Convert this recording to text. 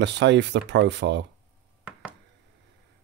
To save the profile.